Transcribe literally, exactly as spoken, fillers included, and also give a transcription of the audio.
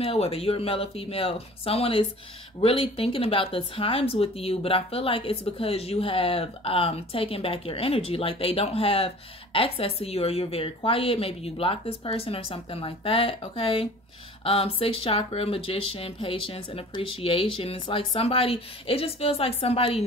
Whether you're a male or female, someone is really thinking about the times with you, but I feel like it's because you have um, taken back your energy. Like they don't have access to you, or you're very quiet. Maybe you block this person or something like that, okay? Um, sixth chakra, magician, patience, and appreciation. It's like somebody, it just feels like somebody